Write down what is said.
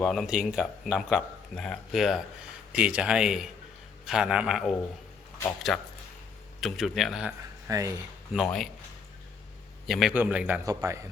วาล์วน้ำทิ้งกับน้ำกลับนะฮะเพื่อที่จะให้ ค่าน้ำ RO ออกจาก ตรงจุดเนี้ยนะฮะให้น้อย ยังไม่เพิ่มแรงดันเข้าไป